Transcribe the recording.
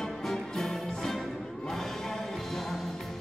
Margarita.